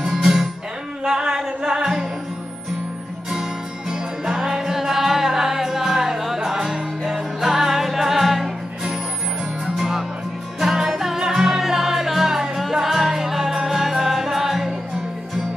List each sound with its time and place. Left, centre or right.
0.0 s music: centre
3.9 s music: centre
9.8 s music: centre